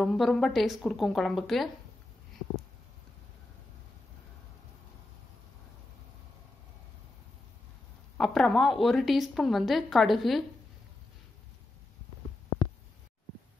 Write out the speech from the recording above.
ரொம்ப ரொம்ப டேஸ்ட் கொடுக்கும் குழம்புக்கு. அப்புறமா 1 டீஸ்பூன் வந்து கடுகு.